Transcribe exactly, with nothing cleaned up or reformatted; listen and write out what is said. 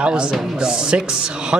thousand six hundred.